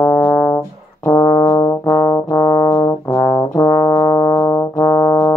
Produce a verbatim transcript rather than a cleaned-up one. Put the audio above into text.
(no speech)